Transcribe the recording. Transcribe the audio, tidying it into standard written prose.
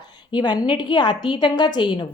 ఇవన్నిటికీ అతీతంగా చెయ్యి నువ్వు.